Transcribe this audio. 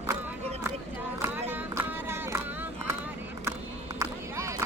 વાળા મારા રામા રે પીર.